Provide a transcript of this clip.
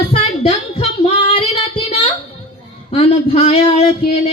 असा डंख मारिला तिनं अन घायाळ केले.